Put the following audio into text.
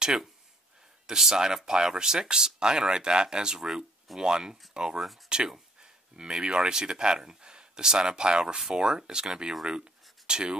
2. The sine of pi over 6, I'm going to write that as root 1 over 2. Maybe you already see the pattern. The sine of pi over 4 is going to be root 2.